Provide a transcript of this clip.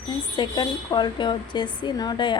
Second quality వచ్చేసి నూట.